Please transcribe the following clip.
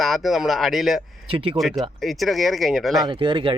ആദ്യം നമ്മൾ അടിയിൽ ചുറ്റി കൊടുക്കുക. ഇച്ചിരി കയറി കഴിഞ്ഞിട്ടല്ലേ? അതെ, കയറി.